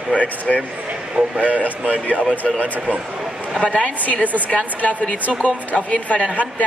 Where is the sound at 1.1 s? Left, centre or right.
Right.